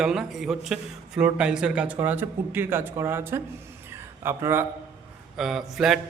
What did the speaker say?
জানলা। এই হচ্ছে ফ্লোর টাইলসের কাজ করা আছে, পুট্টির কাজ করা আছে। আপনারা ফ্ল্যাট।